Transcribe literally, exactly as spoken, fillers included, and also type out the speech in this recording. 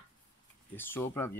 E sopra vi